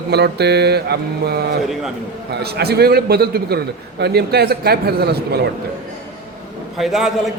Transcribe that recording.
मला वाटतं शहरी ग्रामीण. असे वेगवेगळे बदल तुम्ही करून नेमका याचा काय फायदा झाला असं तुम्हाला वाटतं? फायदा हा झाला.